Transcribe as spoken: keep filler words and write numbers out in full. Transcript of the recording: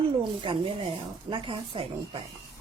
รวมกันไว้แล้วนะคะ ใส่ลงไป